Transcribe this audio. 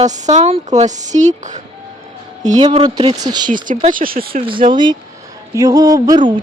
Сан Класік, євро 36. І бачиш, ось взяли, його беруть.